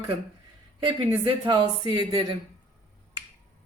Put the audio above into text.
Bakın, hepinize tavsiye ederim.